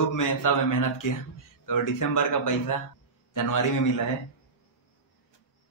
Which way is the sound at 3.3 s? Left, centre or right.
Left.